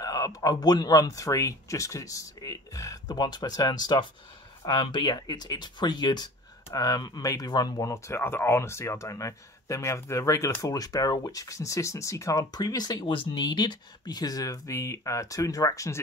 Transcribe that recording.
I wouldn't run 3 just because it's the once per turn stuff. But yeah, it's pretty good. Maybe run 1 or 2. Honestly, I don't know. Then we have the regular Foolish Burial, which consistency card. Previously it was needed because of the 2 interactions.